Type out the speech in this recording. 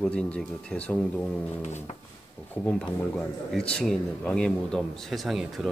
이곳 이제 그 대성동 고분박물관 1층에 있는 왕의 무덤 세상에